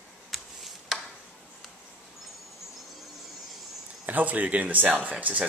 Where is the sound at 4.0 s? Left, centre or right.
Right.